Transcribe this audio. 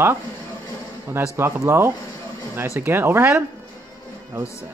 Block. Oh, nice block of low. Nice again. Overhead him. That was